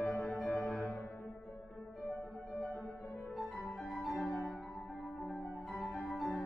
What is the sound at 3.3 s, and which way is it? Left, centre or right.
Music, centre.